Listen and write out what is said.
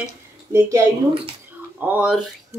लेके आई हूँ। और।